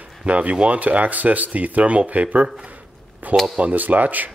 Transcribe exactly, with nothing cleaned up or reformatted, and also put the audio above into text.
Now if you want to access the thermal paper, pull up on this latch.